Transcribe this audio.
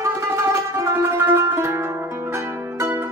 (no speech)